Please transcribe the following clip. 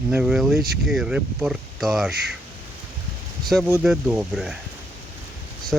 Невеличкий репортаж. Все буде добре. Все.